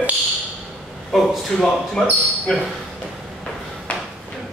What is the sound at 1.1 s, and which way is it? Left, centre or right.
Speech, centre.